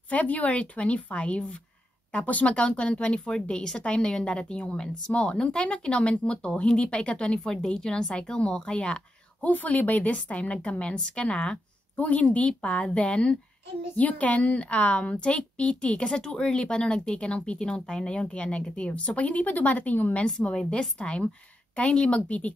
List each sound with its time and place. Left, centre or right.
0.1 s a woman's voice: left
9.4 s a woman's voice: left
12.0 s a woman's voice: left
13.9 s a woman's voice: left
21.0 s a woman's voice: left